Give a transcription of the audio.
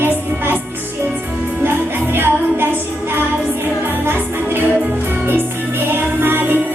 Если поспешить, но до трех досчитав, в зеркало смотрю и себе маленький.